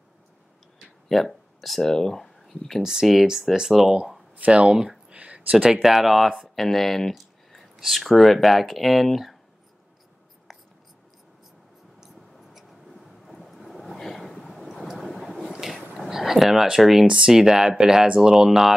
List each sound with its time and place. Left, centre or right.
1.0 s speech: centre
2.8 s speech: centre
4.4 s speech: right; by 9.4 s centre
10.5 s writing: centre
12.0 s a sound: centre
12.9 s boat: centre
15.5 s a sound: centre
17.0 s speech: centre
18.3 s speech: centre